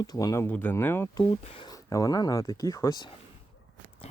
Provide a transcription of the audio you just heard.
Вона буде не отут, а вона на таких ось.